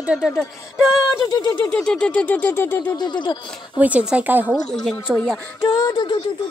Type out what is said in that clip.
為全世界好認罪啊！